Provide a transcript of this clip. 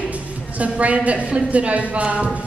So I've braided it, flipped it over.